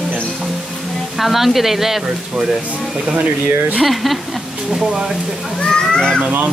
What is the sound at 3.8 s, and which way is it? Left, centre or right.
Speech, centre.